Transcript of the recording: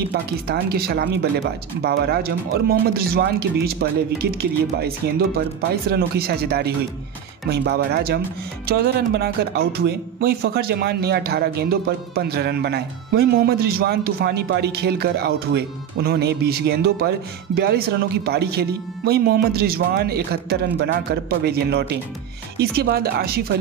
पाकिस्तान के सलामी बल्लेबाज बाबर आजम और मोहम्मद रिजवान के बीच पहले विकेट के लिए 22 गेंदों पर 22 रनों की साझेदारी हुई। वहीं बाबर आजम 14 रन बनाकर आउट हुए। वहीं फखर जमान ने 18 गेंदों पर 15 रन बनाए। वहीं मोहम्मद रिजवान तूफानी पारी खेलकर आउट हुए। उन्होंने 20 गेंदों पर 42 रनों की पारी खेली। वहीं मोहम्मद रिजवान 71 रन बनाकर पवेलियन लौटे। इसके बाद आसिफ।